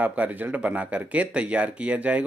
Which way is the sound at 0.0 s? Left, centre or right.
Right.